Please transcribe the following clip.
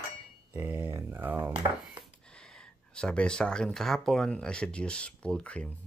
Then, sabi sa akin kahapon, I should use full cream.